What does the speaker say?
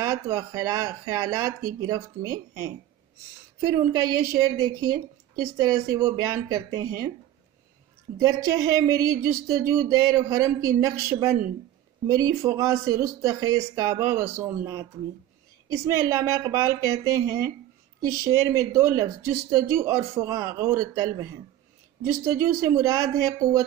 व ख़यालात की गिरफ्त में हैं। फिर उनका ये शेर देखिए किस तरह से वो बयान करते हैं। गरचे है मेरी जुस्तजू दैर हरम की नक्शबंद, मेरी फ़ुग़ा से रुस्तख़ेज़ काबा व सोमनाथ में। इसमें अल्लामा इक़बाल कहते हैं कि शेर में दो लफ्ज़ जुस्तजू और फ़ुग़ा गौर तलब हैं। जुस्तजू से मुराद है क़ुव्वत।